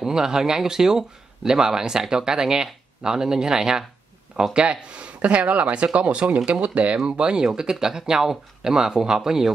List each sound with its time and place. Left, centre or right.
0.0 s speech: centre
4.6 s speech: right
7.1 s speech: right